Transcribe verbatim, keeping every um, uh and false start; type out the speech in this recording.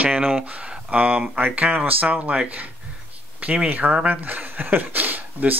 Channel. Um, I kind of sound like Pee Wee Herman. This.